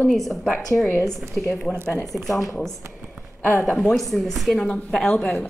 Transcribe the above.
Colonies of bacteria, to give one of Bennett's examples, that moisten the skin on the elbow.